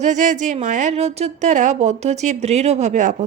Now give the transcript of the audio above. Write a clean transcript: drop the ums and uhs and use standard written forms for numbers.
বোঝা যায় যে মায়ার রজ্জুর দ্বারা বদ্ধজীব দৃঢ়ভাবে আবদ্ধ।